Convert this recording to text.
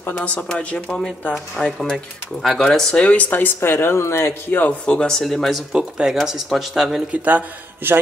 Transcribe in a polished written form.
Pra dar uma sopradinha pra aumentar. Aí como é que ficou. Agora é só eu estar esperando, né, aqui, ó, o fogo acender mais um pouco, pegar. Vocês podem estar vendo que tá já.